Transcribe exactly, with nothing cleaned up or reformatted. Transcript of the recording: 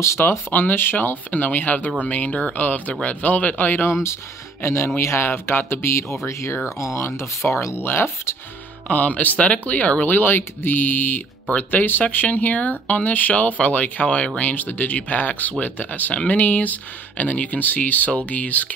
Stuff on this shelf, and then we have the remainder of the Red Velvet items, and then we have Got the Beat over here on the far left. Um, aesthetically, I really like the birthday section here on this shelf. I like how I arranged the digipacks with the S M Minis, and then you can see Seulgi's